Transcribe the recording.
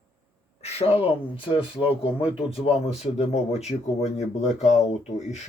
Шалом, це Славко. Ми тут з вами сидимо в очікуванні блекауту і